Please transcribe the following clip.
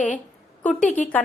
కుట్టికి.